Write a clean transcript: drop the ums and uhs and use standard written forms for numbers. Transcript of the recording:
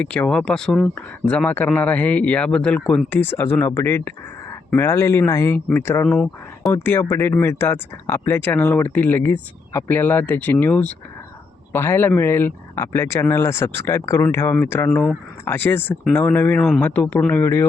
केव्हापासून जमा करणार आहे याबद्दल कोणतीच अजून अपडेट मिळालेली नाही मित्रांनो. ती अपडेट मिळताच आपल्या चॅनलवरती लगेच आपल्याला त्याची न्यूज पाहायला मिळेल. आपल्या चॅनलला सबस्क्राईब करून ठेवा मित्रांनो, असेच नवनवीन व महत्त्वपूर्ण व्हिडिओ.